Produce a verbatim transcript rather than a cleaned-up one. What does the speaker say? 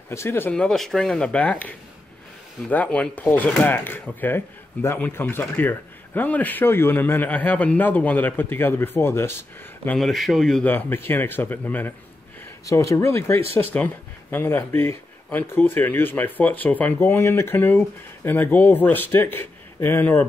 And see, there's another string in the back, and that one pulls it back, okay? And that one comes up here. And I'm gonna show you in a minute. I have another one that I put together before this, and I'm gonna show you the mechanics of it in a minute. So it's a really great system. I'm gonna be uncouth here and use my foot. So if I'm going in the canoe and I go over a stick and or a